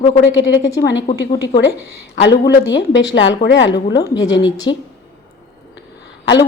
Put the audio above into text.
করে কেটে রেখেছি, মানে কুটি কুটি করে আলুগুলো দিয়ে বেশ লাল করে আলুগুলো ভেজে নিচ্ছি। আলু।